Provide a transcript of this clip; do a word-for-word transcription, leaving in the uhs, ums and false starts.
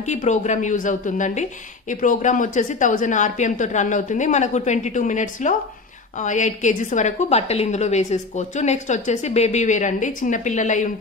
ఈ programme use అవుతుందండి. ఈ ప్రోగ్రామ్ వచ్చేసి థౌజండ్ ఆర్పిఎం తోటి రన్ అవుతుంది. మనకు ట్వంటీ టూ మినిట్స్లో ఎయిట్ కేజీస్ వరకు బట్టలు ఇందులో వేసేసుకోవచ్చు. నెక్స్ట్ వచ్చేసి బేబీ వేర్ అండి. చిన్న పిల్లలు అయి ఉంటే.